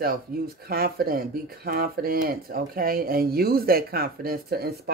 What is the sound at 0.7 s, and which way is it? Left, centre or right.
Speech, right.